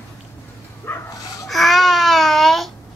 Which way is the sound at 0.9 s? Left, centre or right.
Left.